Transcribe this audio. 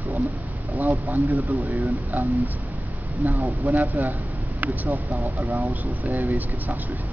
Front, a loud bang of the balloon, and now whenever we talk about arousal theories, catastrophe